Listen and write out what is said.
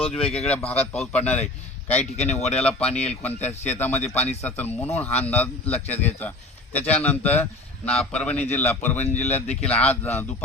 रोज वेगवेगळ्या भागात पाऊस पडणार आहे. काही ठिकाणी ओढ्याला पाणी येईल, कोणत्या शेतामध्ये पाणी साचेल, म्हणून हा अंदाज लक्षात घ्यायचा. त्याच्यानंतर ना परभणी जिल्हा, परभणी जिल्ह्यात देखील आज दुपार.